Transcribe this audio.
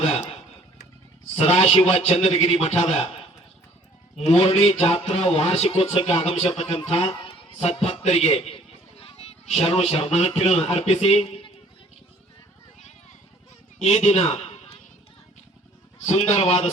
ಸದಾಶಿವ ಚಂದ್ರಗಿರಿ ಮಠದ ಮೂರನೇ ಜಾತ್ರಾ ವಾರ್ಷಿಕೋತ್ಸವಕ್ಕೆ ಆಗಮಿಸಿರ್ತಕ್ಕಂಥ ಸದ್ಭಕ್ತರಿಗೆ ಶರಣು ಶರಣಾರ್ಥಿಗಳನ್ನು ಅರ್ಪಿಸಿ, ಈ ದಿನ ಸುಂದರವಾದ.